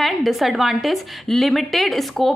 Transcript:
Disadvantage, limited scope.